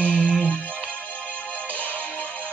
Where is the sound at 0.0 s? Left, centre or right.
Left.